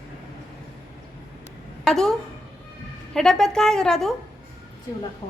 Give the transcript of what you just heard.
राधू, हे डब्यात काय ग राधू? चिवडा खाऊ.